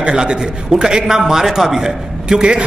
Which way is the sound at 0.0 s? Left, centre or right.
Right.